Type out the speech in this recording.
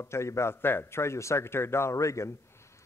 I'll tell you about that. Treasury Secretary Donald Regan.